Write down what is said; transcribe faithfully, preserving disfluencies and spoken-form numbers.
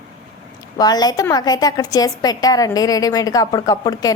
వాళ్ళైతే మాకైతే అక్కడ చేసి పెట్టారండి రెడీమేడ్గా అప్పటికప్పటికే.